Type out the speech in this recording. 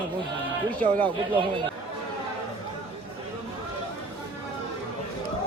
પૂછ્યો જાઓ બદલો હું.